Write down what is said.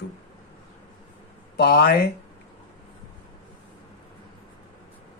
Pi.